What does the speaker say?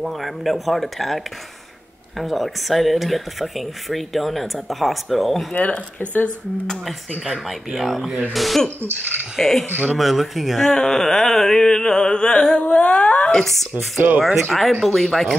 Alarm, no heart attack. I was all excited to get the fucking free donuts at the hospital. You good? Kisses? I think I might be out. Hey. What am I looking at? I don't even know. Is that hello? It's 4. I believe I can.